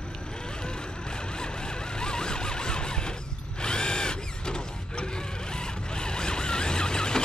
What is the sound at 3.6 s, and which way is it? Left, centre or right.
Mechanisms, centre.